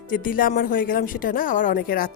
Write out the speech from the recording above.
যে দিলাম আর হয়ে গেলাম সেটা না, আবার অনেকে রাত।